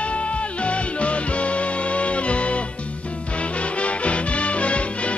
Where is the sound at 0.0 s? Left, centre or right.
Left.